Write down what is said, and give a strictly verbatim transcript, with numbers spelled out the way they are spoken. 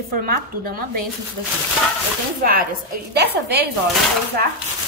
Formar tudo, é uma benção isso daqui. Eu tenho várias. E dessa vez, ó, eu vou usar.